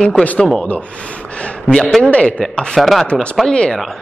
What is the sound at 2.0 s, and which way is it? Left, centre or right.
Speech, left.